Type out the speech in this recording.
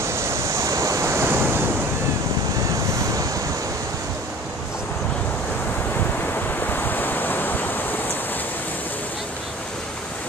(no speech)